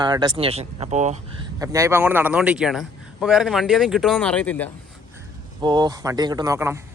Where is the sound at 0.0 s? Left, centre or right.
Centre.